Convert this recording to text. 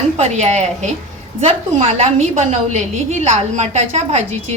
पर्याय आहे. जर तुम्हाला मी बनवलेली ही लाल माठाच्या भाजीची